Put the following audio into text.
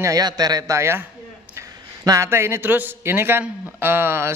Ya, Teh Reta ya. Nah, Teh, ini terus ini kan.